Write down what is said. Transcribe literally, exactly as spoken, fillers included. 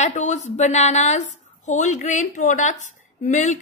Potatoes, bananas, whole grain products, milk.